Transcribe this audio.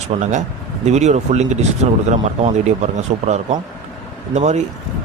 பண்ணுங்கள். இந்த வீடியோட full link description கொடுக்குறேன். மறக்காம அந்த வீடியோ பாருங்கள், சூப்பராக இருக்கும். இந்த மாதிரி.